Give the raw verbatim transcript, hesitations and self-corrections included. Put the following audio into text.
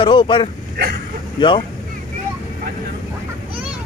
करो, ऊपर जाओ।